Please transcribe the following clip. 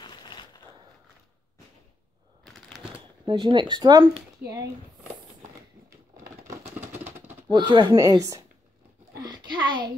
There's your next one. Yes. What do you reckon it is? Okay.